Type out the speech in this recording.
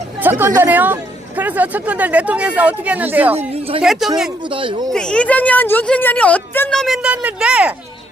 측근들이요? 그래서 측근들 대통령에서 어떻게 했는데요? 이정현, 윤석열 대통령 전부 다요. 이정현, 윤석열이 어떤 놈인데?